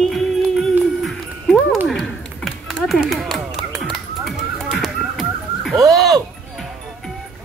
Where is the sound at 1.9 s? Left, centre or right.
Centre.